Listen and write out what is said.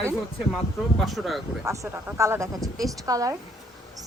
Price হচ্ছে মাত্র 500 টাকা করে। 500 টাকা। কালার দেখাচ্ছি, পেস্ট কালার।